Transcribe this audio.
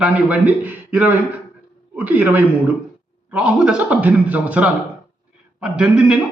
రానివ్వండి. 20, ఓకే, 23. రాహు దశ 18 సంవత్సరాలు. 18 నేను.